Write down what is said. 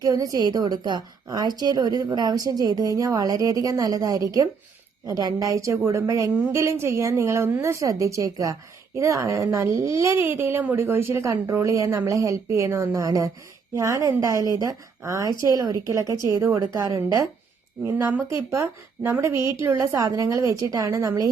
ഒന്ന് ചെയ്ത് കൊടുക്കുക. ആഴ്ചയിൽ ഒരു പ്രാവശ്യം ചെയ്തു കഴിഞ്ഞാൽ വളരെയധികം നല്ലതായിരിക്കും. രണ്ടാഴ്ച കൂടുമ്പോഴെങ്കിലും ചെയ്യാൻ നിങ്ങളൊന്ന് ശ്രദ്ധിച്ചേക്കുക. ഇത് നല്ല രീതിയിൽ മുടി കൊഴിച്ചിൽ കൺട്രോൾ ചെയ്യാൻ നമ്മളെ ഹെൽപ്പ് ചെയ്യുന്ന ഒന്നാണ്. ഞാൻ എന്തായാലും ഇത് ആഴ്ചയിൽ ഒരിക്കലൊക്കെ ചെയ്ത് കൊടുക്കാറുണ്ട്. നമുക്കിപ്പോൾ നമ്മുടെ വീട്ടിലുള്ള സാധനങ്ങൾ വെച്ചിട്ടാണ് നമ്മൾ ഈ